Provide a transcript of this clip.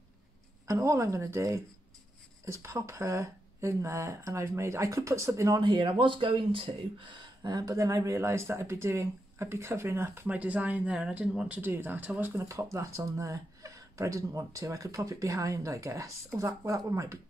And all I'm going to do is pop her in there, and I could put something on here. I was going to, but then I realised that I'd be covering up my design there, and I didn't want to do that. I was going to pop that on there, but I didn't want to. I could pop it behind, I guess. Oh, that one might be.